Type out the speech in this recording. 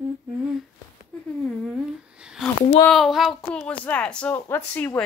Whoa, how cool was that? So let's see what